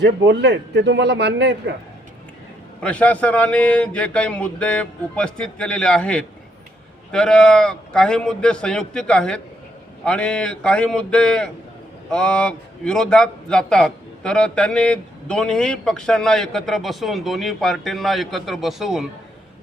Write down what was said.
जे बोलले ते तुम्हाला मान्य आहेत का? प्रशासनाने जे काही मुद्दे उपस्थित केलेले आहेत, तर काही मुद्दे संयुक्तिक आहेत आणि काही मुद्दे विरोधात जातात. तर त्यांनी दोन्ही पक्षांना एकत्र बसून, दोन्ही पार्टींना एकत्र बसवून.